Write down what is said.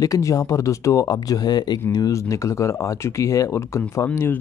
लेकिन यहाँ पर दोस्तों अब जो है एक न्यूज़ निकल कर आ चुकी है और कंफर्म न्यूज़।